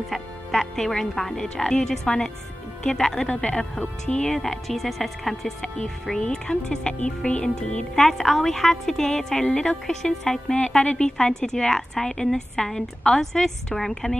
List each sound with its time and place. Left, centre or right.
0.1 s a woman's voice: centre
6.0 s a woman's voice: centre